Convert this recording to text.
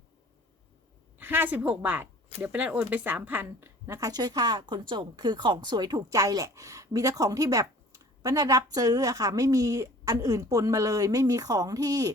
56 บาท เดี๋ยวไปนั่นโอนไป3,000นะคะ ช่วยค่าขนส่งคือของสวยถูกใจแหละ มีแต่ของที่แบบ ป้านารับซื้ออะค่ะ ไม่มีอันอื่นปนมาเลย ไม่มีของที่